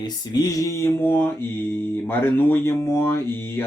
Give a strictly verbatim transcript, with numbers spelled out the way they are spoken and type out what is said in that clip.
Свіжі їмо, і маринуємо, і.